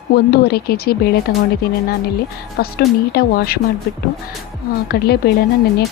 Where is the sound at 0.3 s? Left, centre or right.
Left.